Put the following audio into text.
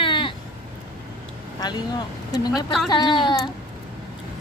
Kali kok. Jenenge pecel.